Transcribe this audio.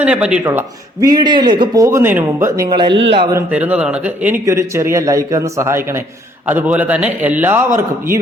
പറ്റിയിട്ടുള്ള വീഡിയോയിലേക്ക് പോകുന്നതിന് മുമ്പ് നിങ്ങൾ എല്ലാവരും തരുന്നത് കണക്ക് എനിക്കൊരു ചെറിയ ലൈക്ക് എന്ന് സഹായിക്കണേ. അതുപോലെ തന്നെ എല്ലാവർക്കും ഈ